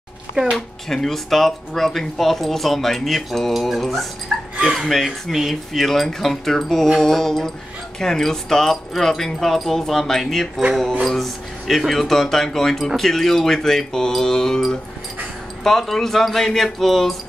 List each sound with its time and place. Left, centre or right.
0.6 s speech: centre